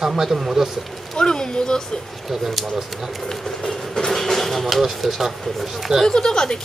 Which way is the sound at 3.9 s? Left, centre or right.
Centre.